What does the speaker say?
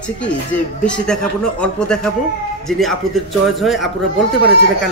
হচ্ছে কি যে বেশি দেখাবো না, অল্প দেখাবো, যিনি আপুদের চয়েস হয় আপুরা বলতে পারে যে।